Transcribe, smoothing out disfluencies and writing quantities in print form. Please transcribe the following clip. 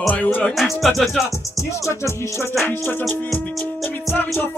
Hajóra, kis kacsacsa, kis kacsa, kis kacsa, kis kacsa fürdik. De mit számít a